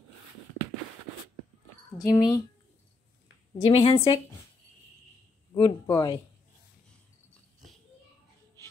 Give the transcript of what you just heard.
Jimmy, Jimmy handshake, good boy.